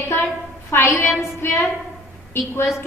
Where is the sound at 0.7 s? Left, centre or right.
Left.